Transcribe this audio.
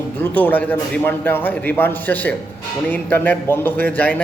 দ্রুত ওনাকে যেন রিমান্ড নেওয়া হয়। রিমান্ড শেষে উনি ইন্টারনেট বন্ধ হয়ে যায় না।